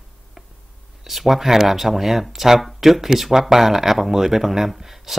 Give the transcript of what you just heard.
Swap 2 làm xong rồi ha. Sau trước khi swap 3 là A bằng 10, B bằng 5.